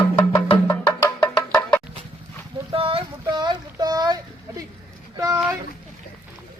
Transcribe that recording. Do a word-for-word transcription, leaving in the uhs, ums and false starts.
முட்டாய் முட்டாய் முட்டாய் அடி முட்டாய்.